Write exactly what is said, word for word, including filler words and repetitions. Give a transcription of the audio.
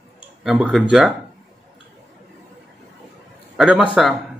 yang bekerja, ada masa.